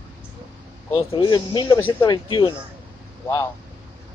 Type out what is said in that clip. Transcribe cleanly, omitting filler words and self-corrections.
Construido en 1921. Wow.